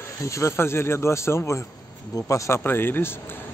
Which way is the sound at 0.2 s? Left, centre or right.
Left.